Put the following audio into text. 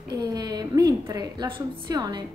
Mentre la soluzione